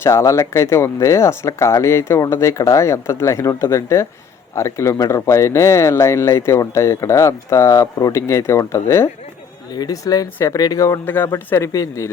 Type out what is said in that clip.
చాలా లెక్క అయితే ఉంది. అసలు ఖాళీ అయితే ఉండదు ఇక్కడ. ఎంత లైన్ ఉంటుందంటే అర కిలోమీటర్ పైనే లైన్లు అయితే ఉంటాయి ఇక్కడ. అంత ప్రోటీన్ అయితే ఉంటుంది. లేడీస్ లైన్ సెపరేట్గా ఉంది కాబట్టి సరిపోయింది.